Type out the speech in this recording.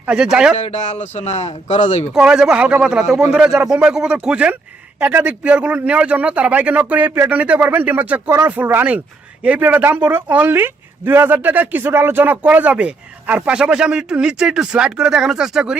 আচ্ছা, যাই হোক। এটা আলোচনা করা যাইব। করা যাবে হালকা পাতলা। তো বন্ধুরা, যারা বোম্বাই কবুতর খুঁজেন একাধিক পেয়ারগুলো নেওয়ার জন্য, তারা বাইকে নক করে এই পেয়ারটা নিতে পারবেন। ডিম বাচ্চা করার ফুল রানিং। এই পেয়ারটার দাম পড়বে অনলি 2000 টাকা, কিছুটা আলোচনা করা যাবে। আর পাশাপাশি আমি একটু নিচে একটু স্লাইড করে দেখানোর চেষ্টা করি।